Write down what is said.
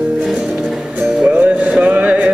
Well, if I